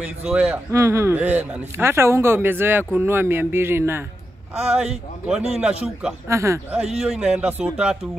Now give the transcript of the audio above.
Tumeizoea. Na ni Hata unga umezoea kununua 200 na. Ai, kwani inashuka? Ai, hiyo inaenda so 3.